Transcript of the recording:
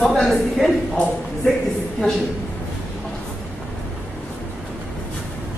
صابع ماسك فين؟ اهو مسكت السكينة شمال.